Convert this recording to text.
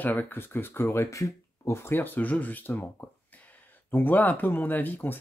Avec ce qu'aurait pu offrir ce jeu justement, quoi. Donc voilà un peu mon avis concernant.